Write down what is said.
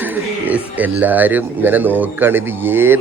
Yes, എല്ലാരും ഇങ്ങനെ നോക്കാണ് ഇത് ഏത്.